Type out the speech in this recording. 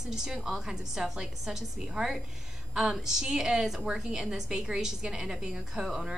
And just doing all kinds of stuff, like such a sweetheart. She is working in this bakery. She's going to end up being a co-owner.